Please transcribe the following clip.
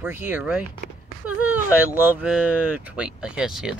We're here, right? Woohoo, I love it. Wait, I can't see it.